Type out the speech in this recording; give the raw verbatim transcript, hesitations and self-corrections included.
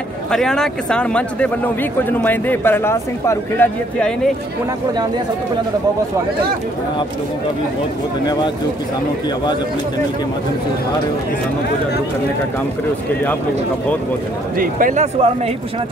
हरियाणा किसान मंच ਦੇ ਵੱਲੋਂ ਵੀ ਕੁਝ ਨੁਮਾਇੰਦੇ ਪ੍ਰਹਿਲਾਦ ਸਿੰਘ ਭਾਰੂਖੇੜਾ ਜੀ ਇੱਥੇ ਆਏ ਨੇ, ਉਹਨਾਂ ਕੋਲ ਜਾਣਦੇ ਆ। ਸਭ ਤੋਂ ਪਹਿਲਾਂ ਤੁਹਾਡਾ ਬਹੁਤ ਬਹੁਤ ਸਵਾਗਤ ਹੈ। आप लोगों का भी बहुत बहुत धन्यवाद जो किसानों की आवाज़ अपने चैनल के माध्यम से उठा रहे हो, किसानों को जागरूक करने का काम कर रहे हो, उसके लिए आप लोगों का बहुत बहुत धन्यवाद। जी, पहला सवाल मैं यही पूछना।